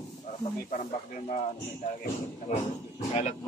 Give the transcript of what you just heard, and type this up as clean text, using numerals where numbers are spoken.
Para pag may parang back doon ano, may lalagay ko na Kalat mo.